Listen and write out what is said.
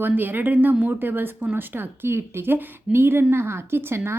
ಒಂದು 2ರಿಂದ 3 ಟೇಬಲ್ ಸ್ಪೂನಷ್ಟು ಅಕ್ಕಿ ಹಿಟ್ಟಿಗೆ ನೀರನ್ನು ಹಾಕಿ ಚೆನ್ನಾಗಿ.